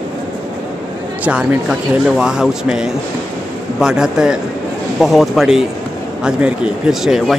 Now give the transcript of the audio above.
4 minute का खेल हुआ है, उसमें बढ़त बहुत बड़ी अजमेर की। फिर से वही।